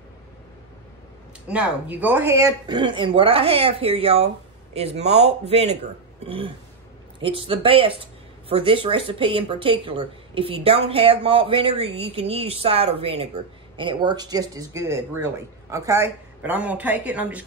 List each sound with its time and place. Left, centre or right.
1.5 s a woman's voice: centre